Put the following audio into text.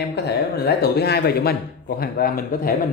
Em có thể mình lấy tụ thứ hai về cho mình, còn hoặc là mình có thể mình.